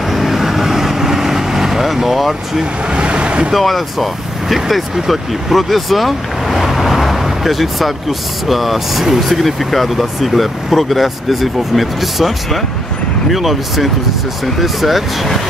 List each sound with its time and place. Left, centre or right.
0.1 s vehicle: centre
2.9 s vehicle: right
3.5 s speech: centre